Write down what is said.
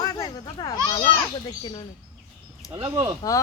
দাদা ভালো লাগবে দেখতে। ভালো লাগবো।